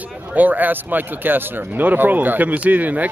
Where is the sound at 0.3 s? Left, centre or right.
Right.